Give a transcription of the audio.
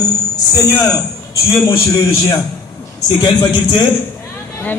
Seigneur, tu es mon chirurgien. C'est quelle faculté?